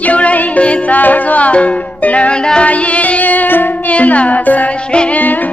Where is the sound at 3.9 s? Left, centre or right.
Left.